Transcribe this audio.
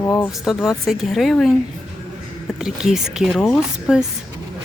Вау, 120 гривень. Петриківський розпис.